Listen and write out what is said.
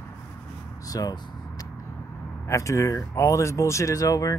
So, after all this bullshit is over,